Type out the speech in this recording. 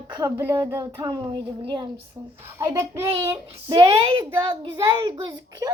Kablo da tam oydu biliyor musun? Ay bekleyin. Böyle daha güzel gözüküyor.